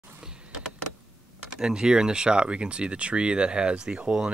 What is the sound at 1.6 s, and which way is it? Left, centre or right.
Speech, centre.